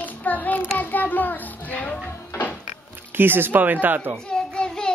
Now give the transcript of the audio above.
Spaventata mostro. Chi si è spaventato?